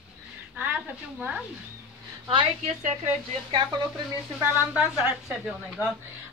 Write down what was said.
Ah, tá filmando? Olha que você acredita, que ela falou pra mim assim, vai lá no bazar pra você ver um negócio.